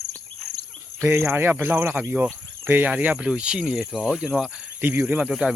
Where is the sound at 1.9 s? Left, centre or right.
Right.